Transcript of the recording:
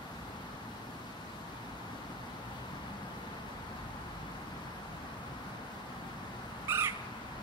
(no speech)